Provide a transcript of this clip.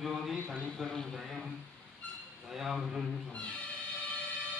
ஜோதி தனிப்பெரும் தயாபெரும் ஜோதி.